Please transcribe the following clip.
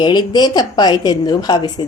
ಹೇಳಿದ್ದೇ ತಪ್ಪಾಯಿತೆಂದು ಭಾವಿಸಿದ.